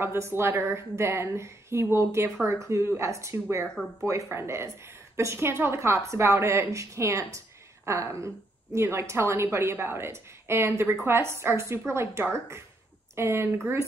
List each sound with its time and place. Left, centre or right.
0.0 s a woman's voice: right